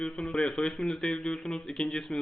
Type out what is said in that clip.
Yazıyorsunuz. Buraya soy isminizi yazıyorsunuz. İkinci isminizi